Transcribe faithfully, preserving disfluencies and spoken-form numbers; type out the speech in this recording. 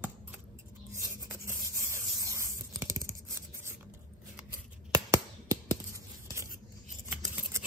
(no speech)